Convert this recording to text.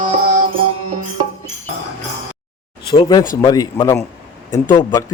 So friends, మరి మనం ఎంతో భక్తి.